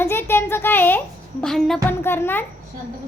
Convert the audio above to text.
म्हणजे त्यांचं काय आहे, भांडणं पण करणार. शांत.